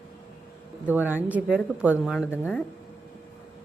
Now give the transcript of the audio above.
இது ஒரு 5 பேருக்கு போதுமானதுங்க.